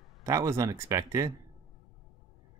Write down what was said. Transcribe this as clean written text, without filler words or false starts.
That was unexpected.